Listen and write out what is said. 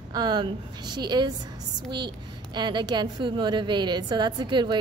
She is sweet and again food motivated, so that's a good way